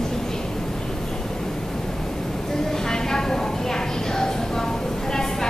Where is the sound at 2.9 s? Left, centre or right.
Centre.